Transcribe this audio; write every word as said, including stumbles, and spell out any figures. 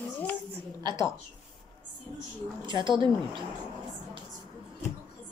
Attends. Tu attends deux minutes.